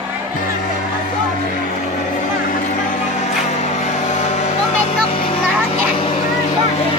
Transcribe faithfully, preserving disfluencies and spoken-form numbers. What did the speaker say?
บ่แม่นนกบินมาแอะ